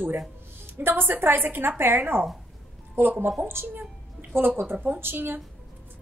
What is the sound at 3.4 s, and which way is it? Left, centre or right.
A woman's voice, right.